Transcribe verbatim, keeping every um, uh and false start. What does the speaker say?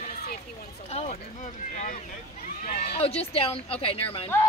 See if he wants a Oh. Oh, just down. Okay, never mind.